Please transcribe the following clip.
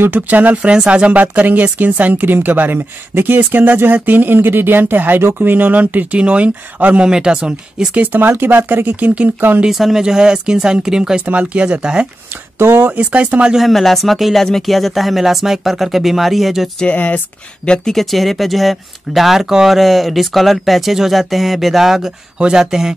YouTube channel. Friends, आज हम बात करेंगे skin sign cream के बारे में। देखिए, इसके अंदर जो है 3 इंग्रेडिएंट है, हाइड्रोक्विनोन, ट्रिटिनोइन और मोमेटासोन। इसके इस्तेमाल की बात करें कि किन किन कंडीशन में जो है skin sign cream का इस्तेमाल किया जाता है, तो इसका इस्तेमाल जो है मेलास्मा के इलाज में किया जाता है। मेलास्मा एक प्रकार की बीमारी है जो व्यक्ति के चेहरे पर जो है डार्क और डिस्कलर्ड पैचेज हो जाते हैं, बेदाग हो जाते हैं।